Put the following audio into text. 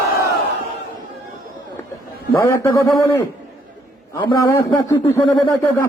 ভাই একটা কথা বলি, আমরা আওয়াজ পাচ্ছি পিছনে বোধহয় কেউ।